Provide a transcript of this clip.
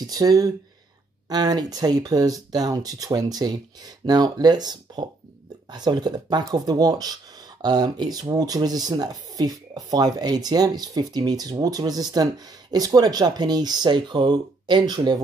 2, and it tapers down to 20. Now let's have a look at the back of the watch. It's water resistant at 5 ATM. It's 50 meters water resistant. It's got a Japanese Seiko entry level.